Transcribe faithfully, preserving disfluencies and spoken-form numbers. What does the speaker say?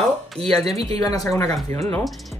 Y ayer vi que iban a sacar una canción, ¿no?